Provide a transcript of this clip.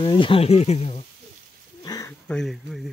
ঝাড়িয়ে দেবো। ওই দেখ, ওই দেখ।